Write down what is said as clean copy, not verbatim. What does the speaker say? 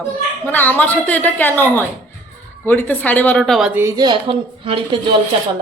মানে আমার সাথে এটা কেন হয়? ঘড়িতে 12:30 বাজে, এই যে এখন হাঁড়িতে জল চাপালাম।